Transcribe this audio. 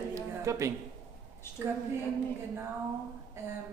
Göpping. Göpping, genau.